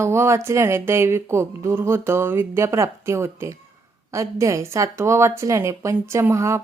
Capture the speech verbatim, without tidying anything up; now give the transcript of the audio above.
सहावा वाचल्याने दैवी कोप दूर होतो व विद्याप्राप्ती होते. अध्याय सातवा वाचल्याने पंचमहा.